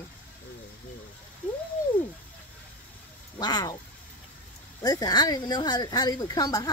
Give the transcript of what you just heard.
Woo! Wow. Listen, I don't even know how to even come behind.